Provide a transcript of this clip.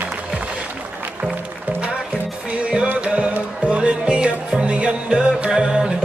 I can feel your love pulling me up from the underground.